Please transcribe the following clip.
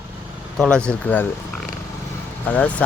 தொலைச்சிருக்கிறாரு. அதாவது.